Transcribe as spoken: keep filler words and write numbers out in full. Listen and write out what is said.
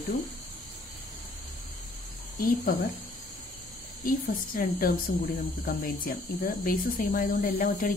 To E power ഈ first രണ്ട് ടേംസും കൂടി നമുക്ക് കമ്പൈൻ ചെയ്യാം. ഇത് ബേസ് സെയിം ആയതുകൊണ്ട് എല്ലാം ഒറ്റയടിക്ക്.